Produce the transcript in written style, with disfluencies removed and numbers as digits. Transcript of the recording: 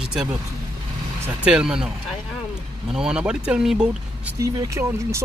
Vegetable. So tell me now. I am. I don't want nobody tell me about Steve, you can't drink.